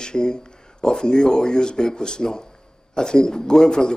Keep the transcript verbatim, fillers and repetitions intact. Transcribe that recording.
Of new or used vehicles, no. I think going from the